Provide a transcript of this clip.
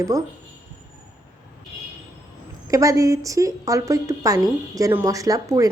এবার দিয়ে দিচ্ছি অল্প একটু পানি, যেন মশলা পুড়ে।